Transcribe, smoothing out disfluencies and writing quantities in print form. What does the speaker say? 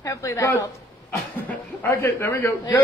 Hopefully that helped. Okay, there we go.